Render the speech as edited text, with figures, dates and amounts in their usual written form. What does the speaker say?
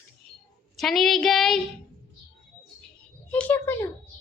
છાની રહી ગઈ. એટલે કોનો?